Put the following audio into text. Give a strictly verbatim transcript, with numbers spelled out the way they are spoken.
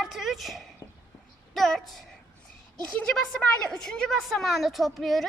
Artı üç, dört. İkinci basamağıyla üçüncü basamağını topluyoruz.